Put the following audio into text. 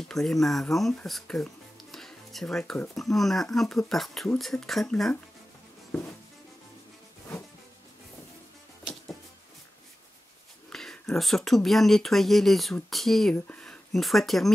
Peu les mains avant parce que c'est vrai qu'on en a un peu partout de cette crème là. Alors surtout bien nettoyer les outils une fois terminé.